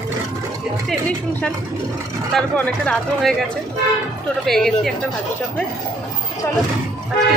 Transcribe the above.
এদিকটা এমনি শুনশান, তারপর অনেকটা রাতও হয়ে গেছে। টোটো পেয়ে গেছি একটা ভাগ্যচক্রে। চলো আজকে।